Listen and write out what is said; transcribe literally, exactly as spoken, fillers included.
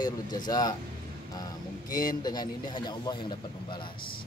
Khairul jaza. Nah, mungkin dengan ini hanya Allah yang dapat membalas.